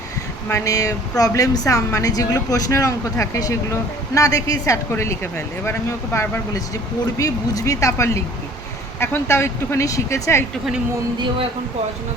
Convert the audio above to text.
মানে প্রবলেম সাম, মানে যেগুলো প্রশ্নের অঙ্ক থাকে সেগুলো না দেখেই স্যাট করে লিখে ফেলে। এবার আমি ওকে বারবার বলেছি যে পড়বি, বুঝবি, তারপর লিখবি। এখন তাও একটুখানি শিখেছে, আর একটুখানি মন দিয়েও এখন পড়াশোনা।